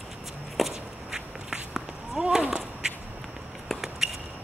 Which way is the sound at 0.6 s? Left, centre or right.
Centre.